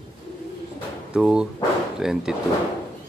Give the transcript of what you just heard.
222.